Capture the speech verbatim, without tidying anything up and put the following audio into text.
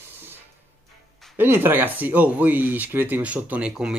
E niente ragazzi, oh, voi scrivetemi sotto nei commenti.